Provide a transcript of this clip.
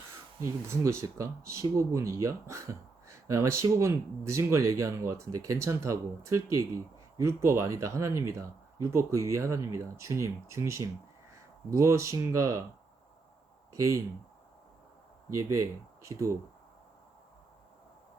이게 무슨 글씨일까? 15분 이하? 아마 15분 늦은 걸 얘기하는 것 같은데 괜찮다고, 틀 깨기, 율법 아니다, 하나님이다. 율법 그 위에 하나님이다. 주님, 중심, 무엇인가, 개인, 예배, 기도.